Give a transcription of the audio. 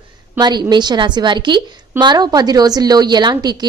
మరి మేషరాశి వారికి మరో 10 రోజుల్లో ఎలాంటి